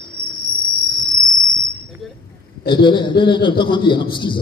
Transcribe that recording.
Endelea, endelea, endelea, nitakwambia, nakusikiza.